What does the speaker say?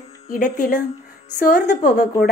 இடத்திலும் சோர்ந்து போகக்கூடாது.